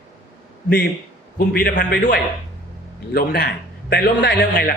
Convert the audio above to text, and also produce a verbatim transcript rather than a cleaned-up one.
นี่คุณพีรพันธ์ไปด้วย ล้มได้ แต่ล้มได้แล้วไงล่ะ